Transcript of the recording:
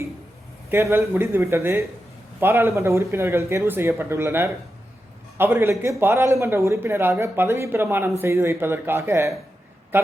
தேர்தல் முடிந்துவிட்டது. பாராளுமன்ற உறுப்பினர்கள் தேர்வு செய்யப்பட்டுள்ளனர். அவர்களுக்கு பாராளுமன்ற உறுப்பினராக பதவி பிரமாணம் செய்து வைப்பதற்காக.